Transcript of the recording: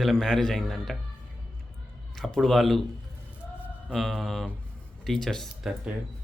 Marriage అయిందంట. అప్పుడు వాళ్ళు టీచర్స్ తప్పే.